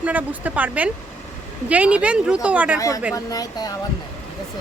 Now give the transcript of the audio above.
আপনারা বুঝতে পারবেন। যেই নিবেন দ্রুত অর্ডার করবেন। নাই তাই আবার নাই, ঠিক আছে।